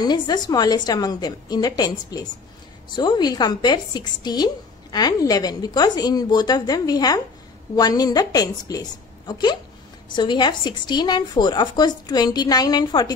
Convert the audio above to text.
Is the smallest among them in the tens place. So we'll compare 16 and 11 because in both of them we have 1 in the tens place. Okay. So we have 16 and 4. Of course 29 and 43.